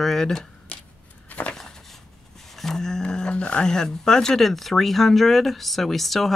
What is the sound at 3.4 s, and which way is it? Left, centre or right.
Speech, left.